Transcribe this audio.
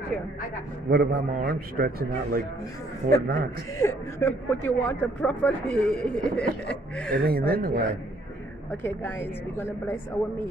What about my arm stretching out like Fort Knox? Put your water properly. It ain't in the way. Okay, guys, we're gonna bless our meal.